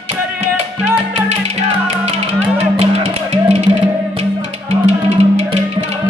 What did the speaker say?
तेरे ते डर गया।